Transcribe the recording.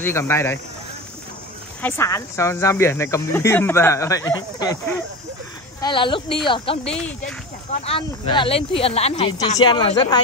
Gì cầm tay đấy? Hải sản. Sao ra biển này cầm bim về vậy? Đây là lúc đi rồi, cầm đi cho trẻ con ăn. Là lên thuyền là ăn hải sản. Chị Sen là rất hay.